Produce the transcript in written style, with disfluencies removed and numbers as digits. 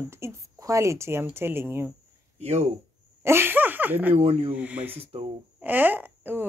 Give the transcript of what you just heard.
It's quality, I'm telling you. Yo, let me warn you, my sister. Eh?